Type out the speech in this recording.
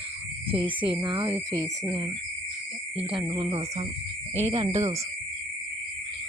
Face ചെയ്യുന്ന ആ ഒരു ഫേസ് ഞാൻ ഈ 2-3 ദിവസം, ഈ 2 ദിവസം.